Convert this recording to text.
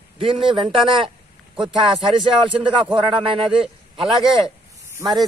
దీన్ని వెంటనే కొంత సరిచేయవలసిందిగా కోరడమైనది. అలాగే మరి.